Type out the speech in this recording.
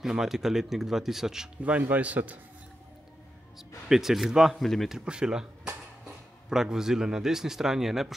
Pnevmatika letnik 2022 s 5,2 mm profila. Prag vozila na desni strani je nepoškodovan.